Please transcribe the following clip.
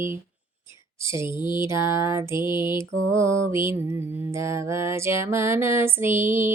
Shri Radhe Govind Bhuj Mann Shri.